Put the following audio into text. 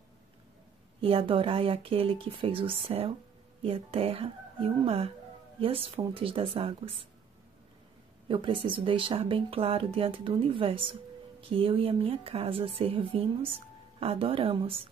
E adorai aquele que fez o céu e a terra e o mar e as fontes das águas. Eu preciso deixar bem claro diante do universo que eu e a minha casa servimos, adoramos.